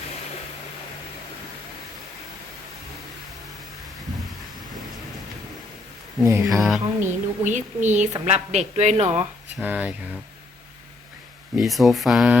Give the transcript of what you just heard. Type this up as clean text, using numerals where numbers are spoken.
นี่ครับ ห้องนี้ดูอุ๊ยมีสำหรับเด็กด้วยเนาะ ใช่ครับ มีโซฟา